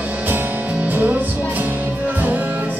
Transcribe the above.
Just